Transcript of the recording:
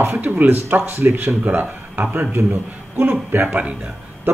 Profitable stock selection করা আপনার জন্য কোনো ব্যাপারই না।